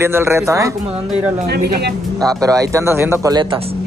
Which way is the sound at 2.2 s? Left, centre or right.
Centre.